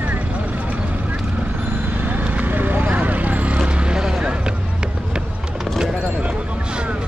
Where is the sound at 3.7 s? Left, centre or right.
Right.